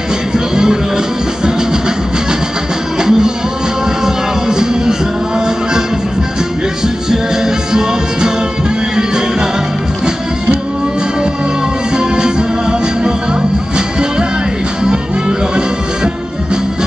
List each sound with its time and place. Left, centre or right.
0.3 s music: centre
3.0 s music: centre
7.1 s music: centre
12.0 s music: centre
14.9 s music: centre